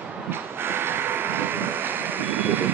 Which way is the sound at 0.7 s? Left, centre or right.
Right.